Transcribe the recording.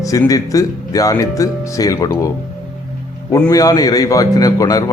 சிந்தித்து தியானித்து செயல்படுவோம். உண்மையான இறைவாக்கினர் கொணர்வு.